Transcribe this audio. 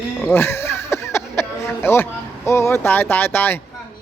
โอ้ยโอ้ยตายตายตาย